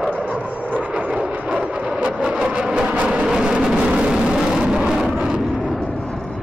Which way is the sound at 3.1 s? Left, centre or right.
Centre.